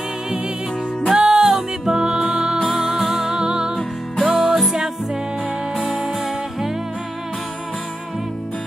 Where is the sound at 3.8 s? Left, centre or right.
Centre.